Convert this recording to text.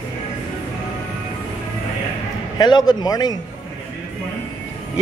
Hello, good morning.